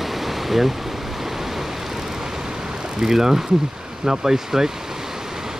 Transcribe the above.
Ayan. Biglang napa-strike.